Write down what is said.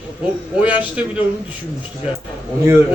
O yaşta bile onu düşünmüştük yani. Onu.